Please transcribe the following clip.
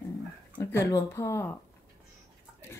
วันเกิดหลวงพ่อ